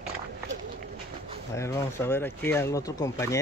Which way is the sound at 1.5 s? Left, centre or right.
Centre.